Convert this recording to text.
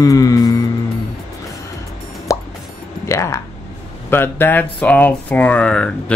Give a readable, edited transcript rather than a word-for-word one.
Yeah. But that's all for the